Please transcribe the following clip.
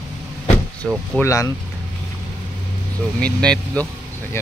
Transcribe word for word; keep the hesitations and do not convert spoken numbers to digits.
So coolant. So midnight blue. So, yan.